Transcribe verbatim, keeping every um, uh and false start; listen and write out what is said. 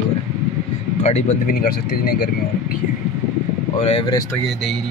गाड़ी बंद भी नहीं कर सकती, इतनी गर्मी हो रखी है। और एवरेज तो ये दे ही।